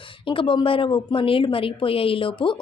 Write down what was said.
ఇంకా బొంబాయి రవ్వ ఉప్మా నీళ్లు మరిగిపోయాయి. ఈలోపు.